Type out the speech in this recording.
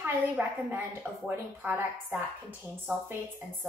Highly recommend avoiding products that contain sulfates and